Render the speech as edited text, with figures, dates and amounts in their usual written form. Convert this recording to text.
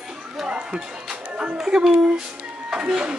Peekaboo.